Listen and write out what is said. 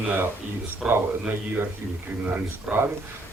І справа на її архівній кримінальній справі.